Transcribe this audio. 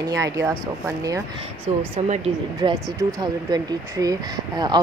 Many ideas open there. So summer dress 2023.